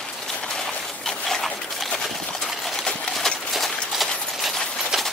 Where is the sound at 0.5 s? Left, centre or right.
Centre.